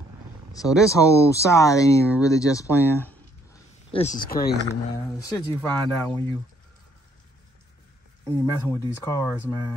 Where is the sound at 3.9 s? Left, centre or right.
Left.